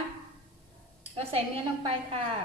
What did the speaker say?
เราใส่เนื้อลงไปค่ะ